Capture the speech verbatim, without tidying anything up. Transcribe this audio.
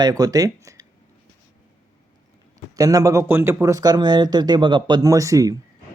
गायक होते. त्यांना बघा कोणते पुरस्कार मिळाले तर ते बघा पद्मश्री.